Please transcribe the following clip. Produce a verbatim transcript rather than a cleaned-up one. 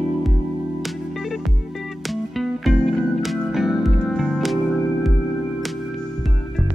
(no speech)